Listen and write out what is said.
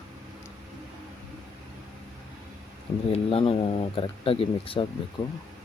ಅಂದರೆ ಎಲ್ಲನೂ ಕರೆಕ್ಟಾಗಿ ಮಿಕ್ಸ್ ಆಗಬೇಕು.